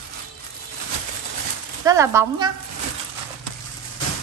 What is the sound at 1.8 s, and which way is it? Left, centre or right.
Speech, centre.